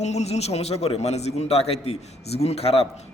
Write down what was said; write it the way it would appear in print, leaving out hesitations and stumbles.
গুণ যেগুন সমস্যা করে, মানে যেগুন ডাকাইতি, যেগুন খারাপ।